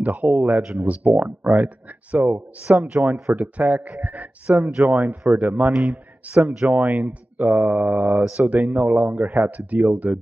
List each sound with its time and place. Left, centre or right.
0.0 s speech: right
0.6 s a man's voice: centre
0.8 s speech: right
5.7 s a man's voice: centre
6.7 s speech: right